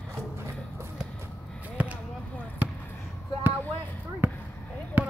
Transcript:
They got 1 point. So I what? 3. They going.